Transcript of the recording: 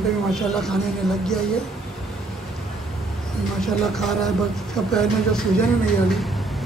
माशाल्लाह खाने में लग गया ये, माशाल्लाह खा रहा है। बस इसका पैर में जो सूजन है नहीं वाली।